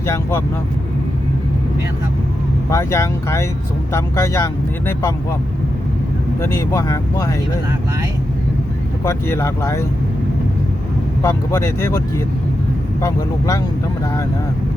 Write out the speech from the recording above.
ยางพร้อมเนาะ แม่นครับ ปลายางขายสมตำไก่ย่างนี่ในปั๊มพร้อมตอนนี้บ่หาบ่ให้เลย มันหลากหลาย แต่ก่อนจีหลากหลายปั๊มก็บ่ได้เทคอนกรีตปั๊มก็ลูกลังธรรมดานะ